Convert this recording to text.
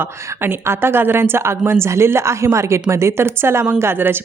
आणि आता गाजरांचं आगमन झालेलं आहे मार्केटमध्ये, तर चला मग गाजराची.